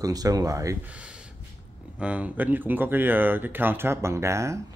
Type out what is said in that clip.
Cần sơn lại. Ít nhất cũng có cái countertop bằng đá.